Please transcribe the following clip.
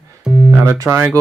Not a triangle.